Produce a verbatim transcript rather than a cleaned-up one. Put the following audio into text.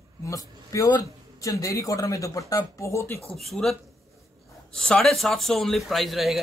Pure Chanderi cotton में दुपट्टा, बहुत ही खूबसूरत, साढ़े सात सौ ओनली प्राइस रहेगा।